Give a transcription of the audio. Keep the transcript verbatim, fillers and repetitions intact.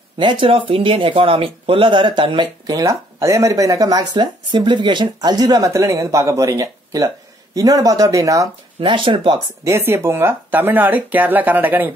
Nature of Indian economy, பொருளாதார தன்மை, ஓகேங்களா? அதே மாதிரி பாத்தீங்கன்னாக்கா மேக்ஸ்ல சிம்பிளிபிகேஷன் அல்ஜிப்ரா மெத்தட்ல நீங்க வந்து பார்க்க போறீங்க, இல்ல? இன்னொன்னு பார்த்தோம் அப்படின்னா நேஷனல் பார்க்ஸ், தேசிய பூங்கா, தமிழ்நாடு, கேரளா, கர்நாடகா நீங்க.